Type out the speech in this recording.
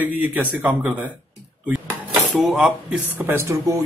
कि ये कैसे काम करता है। तो आप इस कैपेसिटर को।